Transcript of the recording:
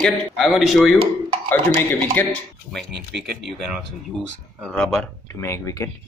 I'm going to show you how to make a wicket. To making wicket, you can also use rubber to make wicket.